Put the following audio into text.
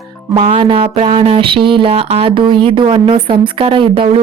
ಮಾನ ಪ್ರಾಣ ಶೀಲ ಅದು ಇದು ಅನ್ನೋ ಸಂಸ್ಕಾರ ಇದ್ದವಳು.